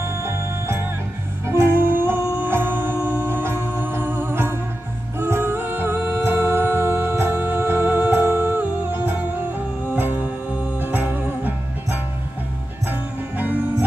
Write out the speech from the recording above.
(no speech)